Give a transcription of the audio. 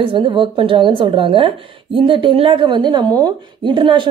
வந்து ஒர்க் பண்ணுறாங்கன்னு சொல்கிறாங்க. இந்த 10 லேக்கை வந்து நம்ம இன்டர்நேஷ்னல்.